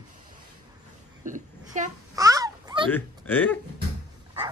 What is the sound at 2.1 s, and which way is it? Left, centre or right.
Babbling, centre.